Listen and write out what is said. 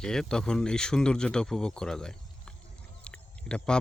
তখন এই সৌন্দর্যটা উপভোগ করা যায়। এটা।